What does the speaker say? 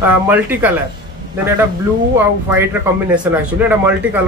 Multi colour. ଦେନ୍ ଏଟା blue ଆଉ white ର କମ୍ବିନେସନ। ଆକ୍ଚୁଆଲି ଏଟା ମଲ୍ଟି କଲର।